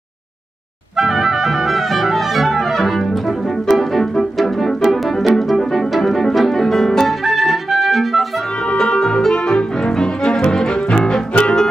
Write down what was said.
(no speech)